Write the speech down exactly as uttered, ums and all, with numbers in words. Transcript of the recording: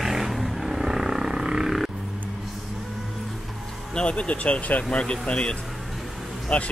Now, I've been to Chatuchak Market plenty of, actually.